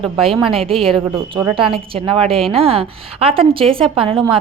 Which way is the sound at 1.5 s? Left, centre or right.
Right.